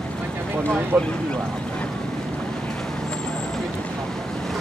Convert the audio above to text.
มันจะไม่ บนนี้ดีกว่าครับ